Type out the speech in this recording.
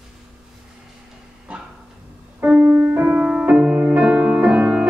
(no speech)